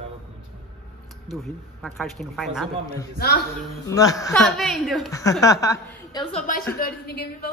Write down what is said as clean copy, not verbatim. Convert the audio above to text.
Duvido. Na cara de quem não faz nada. Não. Tá vendo? Eu sou bastidores e ninguém me